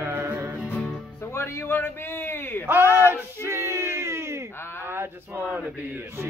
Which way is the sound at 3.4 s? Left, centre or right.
Right.